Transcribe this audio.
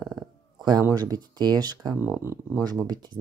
koja može biti teška, možemo biti